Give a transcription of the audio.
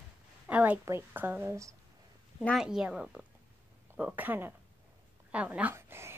I like bright colors. Not yellow, but well, kind of. I don't know.